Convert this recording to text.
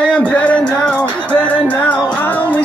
Am better now, better now. I only